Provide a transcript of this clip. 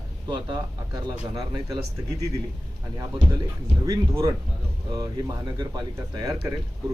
तो आता आकारला जाणार नाही, त्याला स्थगिती दिली आणि याबद्दल एक नवीन धोरण हे महानगरपालिका तयार करेल.